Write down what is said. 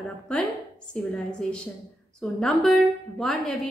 Harappan civilization. So number 1.